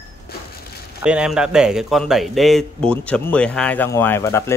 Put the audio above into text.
Bên em đã để cái con đẩy D4.12 ra ngoài và đặt lên.